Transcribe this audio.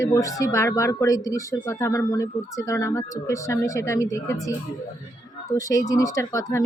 বসছি, বারবার করে এই দৃশ্যর কথা আমার মনে পড়ছে, কারণ আমার চোখের সামনে সেটা আমি দেখেছি। তো সেই জিনিসটার কথা আমি।